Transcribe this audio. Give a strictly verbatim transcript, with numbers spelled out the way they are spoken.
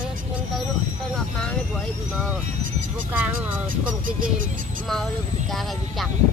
ខ្ញុំទៅនោះទៅនោះបានទេ ព្រោះអីមកពួកខាងគុំគេគេមកលើវិទ្យាការឲ្យវាចាប់។